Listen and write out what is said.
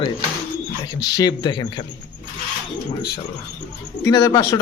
দেখেন শেপ দেখেন খালি, মাশাআল্লাহ। 3500।